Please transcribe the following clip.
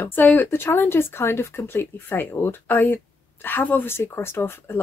So the challenge is kind of completely failed. I have obviously crossed off a lot.